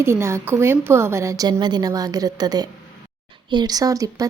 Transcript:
ಈ ದಿನ ಕುವೆಂಪು ಅವರ ಜನ್ಮದಿನವಾಗಿರುತ್ತದೆ. 2020.